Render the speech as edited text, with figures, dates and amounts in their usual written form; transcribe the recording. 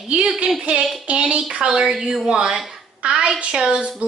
You can pick any color you want. I chose blue.